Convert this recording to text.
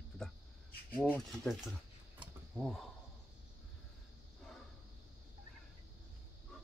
예쁘다. 오, 진짜 예쁘다. 오.